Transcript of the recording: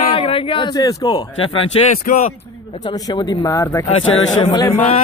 Francesco. C'è Francesco. E c'è lo scemo di merda che c'è lo scemo di merda.